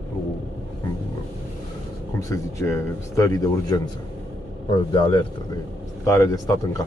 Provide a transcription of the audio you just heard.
Cum se zice, stării de urgență, de alertă, de stare de stat în casă.